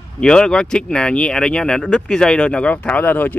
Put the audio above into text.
Nhớ là các bác trích là nhẹ đây nhá, là nó đứt cái dây thôi là các bác tháo ra thôi chứ.